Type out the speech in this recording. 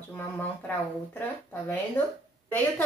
De uma mão pra outra, tá vendo? Veio